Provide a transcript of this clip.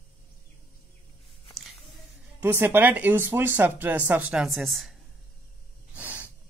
To separate useful substances.